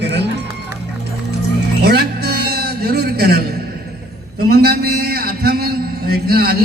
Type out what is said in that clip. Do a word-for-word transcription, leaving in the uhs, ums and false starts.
करल, ओळख तर जरूर करल. तर मग आम्ही आता मग एक जण अजून.